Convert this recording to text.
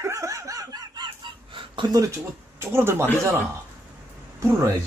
큰 돈이 쪼그라들면 안 되잖아. 불어놔야지.